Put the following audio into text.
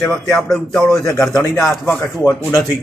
તે વખતે આપણે ઉતાવળો છે, ગરધણીના હાથમાં કશું હોતું નથી.